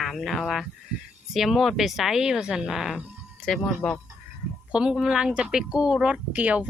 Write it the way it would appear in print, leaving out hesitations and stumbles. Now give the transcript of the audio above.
ามนะว่า เสี่ยโมดไปไสว่าซั่นว่าเสี่ยโมดบอก ผมกำลังจะไปกู้รถเกี่ยว